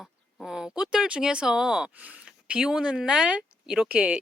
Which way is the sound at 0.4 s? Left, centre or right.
Centre.